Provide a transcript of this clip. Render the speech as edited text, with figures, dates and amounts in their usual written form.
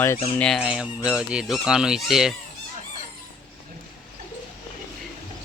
મળે તમને. અહીંયા બધી દુકાનો છે.